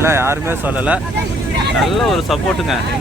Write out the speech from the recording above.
யாருமே சொல்லலை. நல்ல ஒரு சப்போர்ட்டுங்க.